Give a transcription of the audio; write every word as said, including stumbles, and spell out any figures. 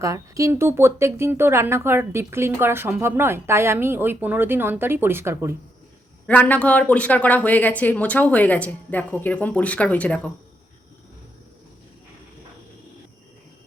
কিন্তু প্রত্যেক দিন তো রান্নাঘর ডিপ ক্লিন করা সম্ভব নয়, তাই আমি ওই পনেরো দিন অন্তরই পরিষ্কার করি। রান্নাঘর পরিষ্কার করা হয়ে গেছে, মোছাও হয়ে গেছে। দেখো কীরকম পরিষ্কার হয়েছে, দেখো।